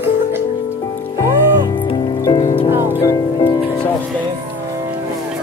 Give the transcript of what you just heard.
Soft stand.